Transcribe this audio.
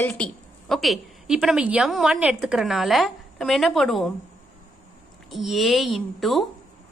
LT. Okay, இப்போ நம்ம M1 எடுத்துக்கிறனால நம்ம என்ன போடுவோம்? A into